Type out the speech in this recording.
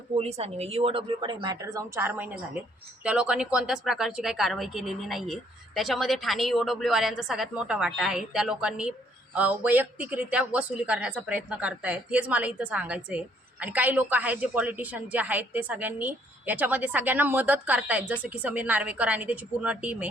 पोलिसांनी EOWकडे मॅटर जाऊन 4 महिने झाले, त्या लोकांनी कोणत्याच प्रकारची काही कारवाई केलेली नाही आहे. त्याच्यामध्ये ठाणे EOWवाल्यांचा सगळ्यात मोठा वाटा आहे. त्या लोकांनी वैयक्तिकरित्या वसुली करण्याचा प्रयत्न करतायत, हेच मला इथं सांगायचं आहे. आणि काही लोक आहेत जे पॉलिटिशियन जे आहेत, ते सगळ्यांनी याच्यामध्ये सगळ्यांना मदत करतायत, जसं की समीर नार्वेकर आणि त्याची पूर्ण टीम आहे.